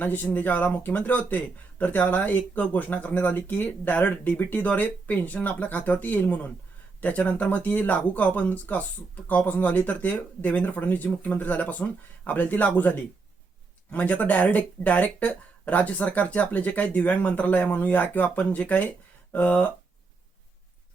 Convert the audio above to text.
एकनाथजी शिंदे ज्यावेळेला मुख्यमंत्री होते, तर त्यावेळेला एक घोषणा करण्यात आली की डायरेक्ट DBTद्वारे पेन्शन आपल्या खात्यावरती येईल म्हणून. त्याच्यानंतर मग ती लागू केव्हापासून झाली, तर ते देवेंद्र फडणवीस जी मुख्यमंत्री झाल्यापासून आपल्याला ती लागू झाली. म्हणजे आता डायरेक्ट डायरेक्ट राज्य सरकारचे आपले जे काही दिव्यांग मंत्रालय म्हणूया किंवा आपण जे काही